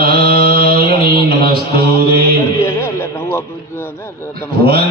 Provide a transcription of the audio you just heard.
નારાયણી નમસ્તુતે.